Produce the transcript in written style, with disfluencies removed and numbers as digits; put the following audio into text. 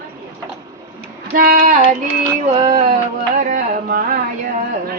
झाली वर माय.